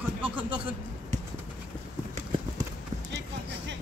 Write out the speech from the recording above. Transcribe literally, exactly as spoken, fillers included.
Dokun dokun. Çek kanka çek.